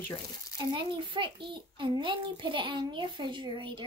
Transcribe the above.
And then you put it in your refrigerator.